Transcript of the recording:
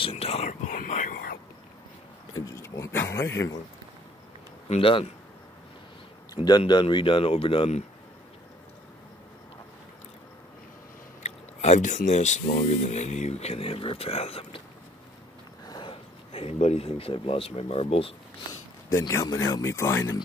Intolerable in my world. I just won't tolerate anymore. I'm done. I'm done, done, redone, overdone. I've done this longer than any of you can ever fathom. Anybody thinks I've lost my marbles, then come and help me find them.